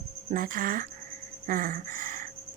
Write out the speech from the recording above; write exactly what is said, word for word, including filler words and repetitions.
นะคะ อ่า